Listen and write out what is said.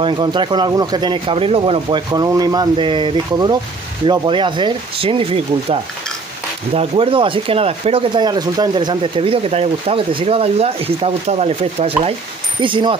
Os encontráis con algunos que tenéis que abrirlo, bueno, pues con un imán de disco duro lo podéis hacer sin dificultad. ¿De acuerdo? Así que nada, espero que te haya resultado interesante este vídeo, que te haya gustado, que te sirva de ayuda, y si te ha gustado dale efecto a ese like, y si no,